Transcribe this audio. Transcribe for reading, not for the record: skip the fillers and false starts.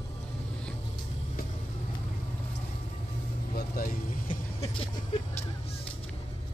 बताइए।